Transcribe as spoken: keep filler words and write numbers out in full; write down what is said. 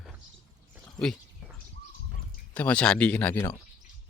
อุ้ย ธรรมชาติดีขนาดพี่น้อง